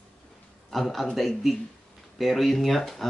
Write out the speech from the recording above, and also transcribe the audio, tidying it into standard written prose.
Ang daigdig. Pero yun nga,